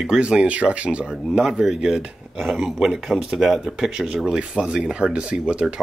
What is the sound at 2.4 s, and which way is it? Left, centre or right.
Speech, centre.